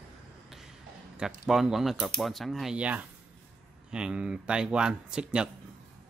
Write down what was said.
Carbon vẫn là carbon sẵn hai da, hàng Taiwan, sức Nhật.